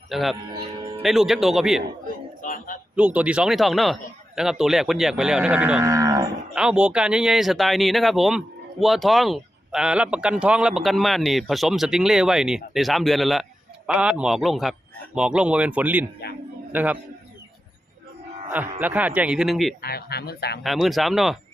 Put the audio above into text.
นะครับ ได้ลูกจักตัวก็พี่ สองครับ ลูกตัวที่สองในท้องเนาะนะครับตัวแรกคนแยกไปแล้วนะครับพี่น้อง เอาโบการใหญ่ๆสไตล์นี้นะครับผมวัวท้องรับประกันท้องรับประกันม่านนี่ผสมสติงเล่ไว้นี่ได้3 เดือนแล้วละปาดหมอกลงครับหมอกลงว่าเป็นฝนลิ้นนะครับอ่ะราคาแจ้งอีกทีนึงพี่ 53,000 53,000เนาะ